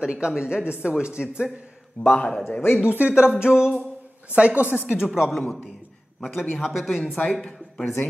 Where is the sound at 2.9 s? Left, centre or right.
Right.